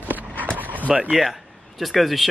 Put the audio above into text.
But yeah, just goes to show.